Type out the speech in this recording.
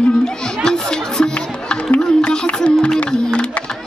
بالسبت ومدحت مولي.